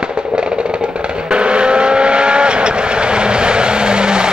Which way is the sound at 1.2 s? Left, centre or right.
Right.